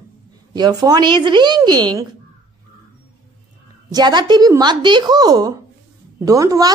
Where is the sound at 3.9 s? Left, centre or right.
Centre.